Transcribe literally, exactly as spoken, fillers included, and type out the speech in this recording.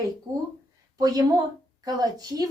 Чайку, поїмо калачів.